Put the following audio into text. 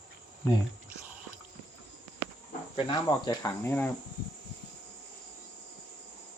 นี่ เป็นน้ำออกจากถังนี้นะครับ